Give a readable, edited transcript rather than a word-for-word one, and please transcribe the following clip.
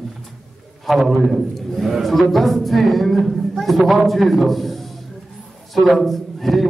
Hallelujah. So the best thing is to have Jesus so that He